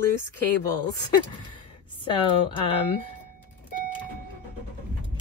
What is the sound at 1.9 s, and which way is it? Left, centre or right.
Speech, centre.